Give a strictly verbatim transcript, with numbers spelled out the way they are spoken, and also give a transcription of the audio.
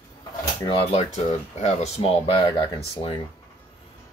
You know, I'd like to have a small bag I can sling.